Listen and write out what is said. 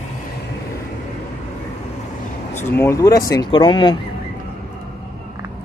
Sus molduras en cromo.